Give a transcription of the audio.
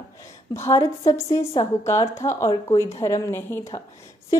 भारत सबसे साहूकार था और कोई धर्म नहीं था।